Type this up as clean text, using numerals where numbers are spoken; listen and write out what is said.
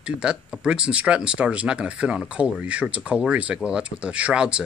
Dude, that a Briggs & Stratton starter is not going to fit on a Kohler. Are you sure it's a Kohler? He's like, well, that's what the shroud says.